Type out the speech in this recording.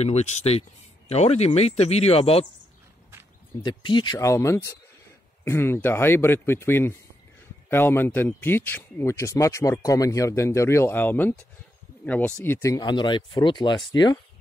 In which state. I already made the video about the peach almond, the hybrid between almond and peach, which is much more common here than the real almond. I was eating unripe fruit last year.